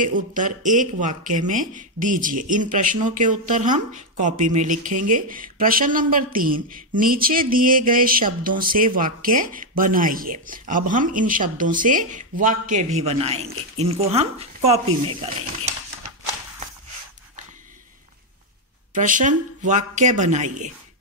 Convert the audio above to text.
उत्तर एक वाक्य में दीजिए। इन प्रश्नों के उत्तर हम कॉपी में लिखेंगे। प्रश्न नंबर 3, नीचे दिए गए शब्दों से वाक्य बनाइए। अब हम इन शब्दों से वाक्य भी बनाएंगे, इनको हम कॉपी में करेंगे। प्रश्न, वाक्य बनाइए।